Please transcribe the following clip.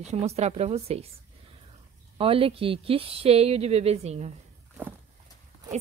Deixa eu mostrar pra vocês. Olha aqui, que cheio de bebezinho.